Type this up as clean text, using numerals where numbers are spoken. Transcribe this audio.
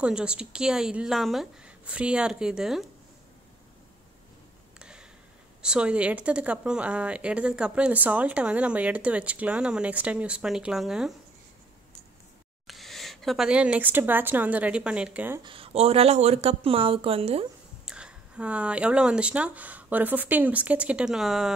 கொஞ்சம் ஸ்டிக்கியாக இல்லாமல் ஃப்ரீயாக இருக்குது இது. ஸோ இது எடுத்ததுக்கப்புறம் இந்த சால்ட்டை வந்து நம்ம எடுத்து வச்சுக்கலாம், நம்ம next time use பண்ணிக்கலாங்க. ஸோ பார்த்தீங்கன்னா நெக்ஸ்ட் பேட்ச் நான் வந்து ரெடி பண்ணியிருக்கேன். ஓவராலாக ஒரு கப் மாவுக்கு வந்து எவ்வளோ வந்துச்சுன்னா ஒரு 15 பிஸ்கெட்ஸ் கிட்ட.